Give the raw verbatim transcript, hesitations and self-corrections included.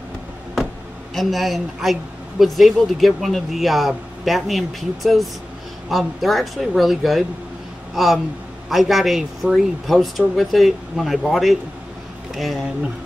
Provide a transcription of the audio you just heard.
And then I was able to get one of the, uh, Batman pizzas. Um, they're actually really good. Um, I got a free poster with it when I bought it, and